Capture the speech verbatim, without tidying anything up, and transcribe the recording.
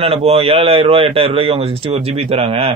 நினைப்போம், ஏழாயிரம் ரூபாய் எட்டாயிரம் ரூபாய்க்கு அவங்க sixty four GB தராங்க.